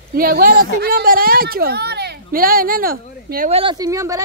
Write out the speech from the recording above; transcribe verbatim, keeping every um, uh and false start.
Mi abuelo Simeón verá hecho. Mira, neno, mi abuelo Simeón verá.